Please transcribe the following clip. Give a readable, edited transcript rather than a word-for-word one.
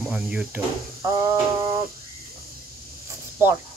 On YouTube? Sport.